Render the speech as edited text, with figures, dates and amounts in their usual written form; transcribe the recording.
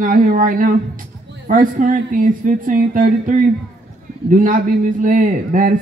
Out here right now. 1 Corinthians 15:33. Do not be misled by the